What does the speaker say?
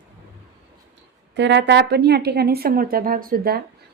तर आता आपण ह्या ठिकाणी समोरचा भागसुद्धा.